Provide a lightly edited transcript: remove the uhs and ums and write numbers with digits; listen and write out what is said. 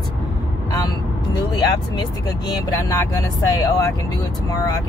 I'm newly optimistic again, but I'm not gonna say, oh, I can do it tomorrow, I can